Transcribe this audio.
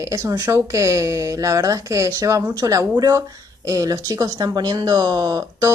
Es un show que la verdad es que lleva mucho laburo. Los chicos están poniendo todo.